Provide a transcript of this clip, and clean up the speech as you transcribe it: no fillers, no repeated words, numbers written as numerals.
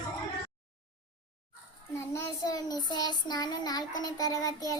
ನನ್ನ ಹೆಸರು ನಿಸೇಶ್. ನಾನು ನಾಲ್ಕನೇ ತರಗತಿಯಲ್ಲಿ.